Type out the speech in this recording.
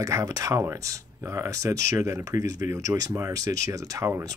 I have a tolerance. I shared that in a previous video. Joyce Meyer said she has a tolerance.